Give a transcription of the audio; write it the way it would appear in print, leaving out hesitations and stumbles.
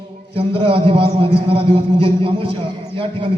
चंद्र अजिबात न दिसणारा दिवस म्हणजे अमावस्या या ठिकाणी.